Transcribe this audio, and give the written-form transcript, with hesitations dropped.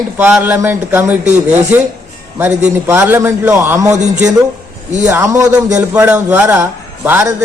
Parliament committee వేసి మరి దీన్ని పార్లమెంట్లో ఆమోదించిండ్రు. ఈ ఆమోదం తెలపడం ద్వారా భారత.